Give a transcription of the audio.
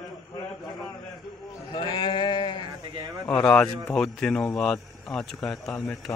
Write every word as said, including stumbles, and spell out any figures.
और आज बहुत दिनों बाद आ चुका है ताल में।